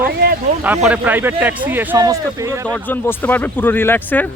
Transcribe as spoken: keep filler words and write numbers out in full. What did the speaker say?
তারপরে private taxi, এ সমস্ত পুরো দশজন বসতে পারবে পুরো রিল্যাক্সে।